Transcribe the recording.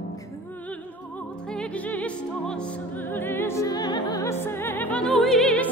Que notre existence les ailes s'évanouissent.